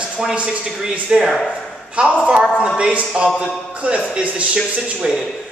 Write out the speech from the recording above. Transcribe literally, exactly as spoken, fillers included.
twenty-six degrees there. How far from the base of the cliff is the ship situated?